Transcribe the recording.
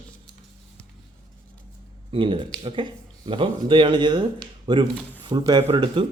ഇങ്ങനെ. ഓക്കെ, അപ്പം എന്തൊക്കെയാണ് ചെയ്തത്? ഒരു ഫുൾ പേപ്പർ എടുത്തു.